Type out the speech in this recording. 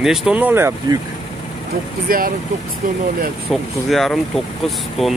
Nechta tonna olyapti yuk? 9,5 9 tonna olyapti. 9,5 9 tonna.